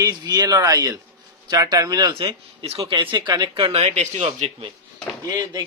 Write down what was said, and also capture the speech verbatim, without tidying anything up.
V L और I L चार terminals है। इसको कैसे कनेक्ट करना है टेस्टिंग ऑब्जेक्ट में, ये देख।